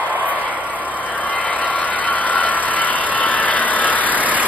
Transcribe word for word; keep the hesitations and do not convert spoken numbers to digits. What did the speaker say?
(no speech)